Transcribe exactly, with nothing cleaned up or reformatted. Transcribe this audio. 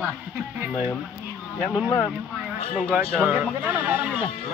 Này, yang nun lah nong gọi cho.